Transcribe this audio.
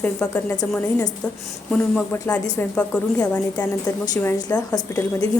स्वयंपाक करण्याचं मनही नसतं, म्हणून मग म्हटलं आधी स्वयंपाक करून घ्यावा आणि त्यानंतर मग शिवांशला हॉस्पिटलमध्ये घेऊन.